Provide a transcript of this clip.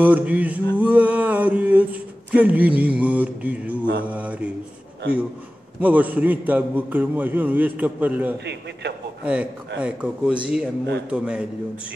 Mordi Suarez, Chiellini mordi Suarez. Io, ma posso rimettere la bocca, ma io non riesco a parlare. Sì, metti a bocca. Ecco, così è molto meglio, insomma.